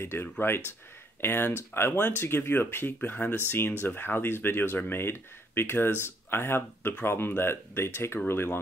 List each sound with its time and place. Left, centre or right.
0.0 s speech: left